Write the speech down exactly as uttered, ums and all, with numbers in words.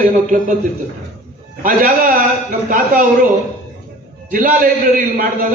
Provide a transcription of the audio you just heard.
ಏನೋ ಕ್ಲಬ್ ಅಂತ ಇರ್ತದೆ. ಆ ಜಾಗ ನಮ್ಮ ತಾತ ಅವರು ಜಿಲ್ಲಾ ಲೈಬ್ರರಿ ಇಲ್ಲಿ ಮಾಡಿದಾಗ.